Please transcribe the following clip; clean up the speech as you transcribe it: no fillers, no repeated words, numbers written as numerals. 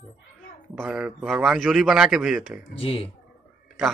भगवान जोड़ी बना के भेजे थे? जी।